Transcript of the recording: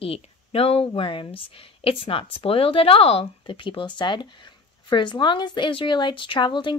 eat. No worms. It's not spoiled at all, the people said. For as long as the Israelites traveled in